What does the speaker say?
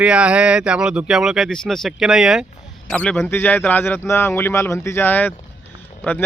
आहे, त्यामुळे धुक्यामुळे काही दिसणं शक्य नाही आहे. आपले भंतीजे आहेत, राजरत्न अंगुलीमाल भंतीजे आहेत, प्रज्ञा.